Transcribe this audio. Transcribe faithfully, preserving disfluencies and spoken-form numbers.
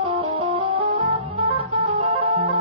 (no speech)